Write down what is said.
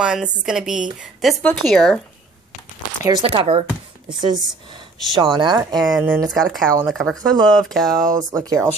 This is going to be this book here. Here's the cover. This is Shawna, and then it's got a cow on the cover because I love cows. Look here, I'll